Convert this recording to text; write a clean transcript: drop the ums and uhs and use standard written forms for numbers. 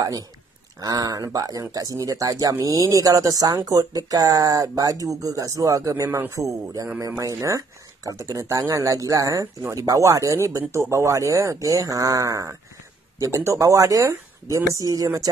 Ni. Ha, nampak yang kat sini dia tajam. Ini kalau tersangkut dekat baju ke kat seluar ke memang fuh, jangan main-main ha. Kalau terkena tangan lagi lah ha. Tengok di bawah dia ni, bentuk bawah dia. Okey, ha. Dia bentuk bawah dia, dia mesti dia macam